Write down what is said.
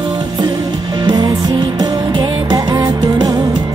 つ成し遂げた後の。